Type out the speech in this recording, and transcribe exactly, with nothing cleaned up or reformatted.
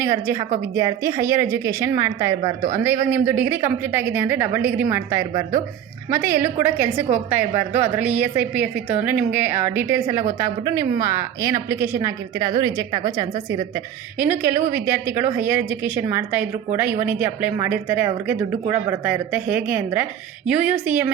ಅರ್ಜಿ ಹಾಕೋ ವಿದ್ಯಾರ್ಥಿ ಹೈಯರ್ ಎಜುಕೇಷನ್ ಮಾಡ್ತಾ ಇರಬಾರ್ದು. ಅಂದರೆ ಇವಾಗ ನಿಮ್ಮದು ಡಿಗ್ರಿ ಕಂಪ್ಲೀಟ್ ಆಗಿದೆ ಅಂದರೆ ಡಬಲ್ ಡಿಗ್ರಿ ಮಾಡ್ತಾ ಇರಬಾರ್ದು. ಮತ್ತು ಎಲ್ಲೂ ಕೂಡ ಕೆಲಸಕ್ಕೆ ಹೋಗ್ತಾ ಇರಬಾರ್ದು. ಅದರಲ್ಲಿ E S I, P F ಇತ್ತು ಅಂದರೆ ನಿಮಗೆ ಡೀಟೇಲ್ಸ್ ಎಲ್ಲ ಗೊತ್ತಾಗ್ಬಿಟ್ಟು ನಿಮ್ಮ ಏನು ಅಪ್ಲಿಕೇಶನ್ ಹಾಕಿರ್ತೀರ ಅದು ರಿಜೆಕ್ಟ್ ಆಗೋ ಚಾನ್ಸಸ್ ಇರುತ್ತೆ. ಇನ್ನು ಕೆಲವು ವಿದ್ಯಾರ್ಥಿಗಳು ಹೈಯರ್ ಎಜುಕೇಷನ್ ಮಾಡ್ತಾ ಇದ್ರು ಕೂಡ ಯುವನಿಧಿ ಅಪ್ಲೈ ಮಾಡಿರ್ತಾರೆ. ಅವ್ರಿಗೆ ದುಡ್ಡು ಕೂಡ ಬರ್ತಾ ಇರುತ್ತೆ. ಹೇಗೆ ಅಂದರೆ U U C M.